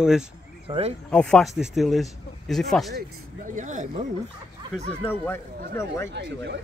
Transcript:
Is. Sorry? How fast this still is? Is it fast? Yeah, it moves because there's no weight. There's no weight to it.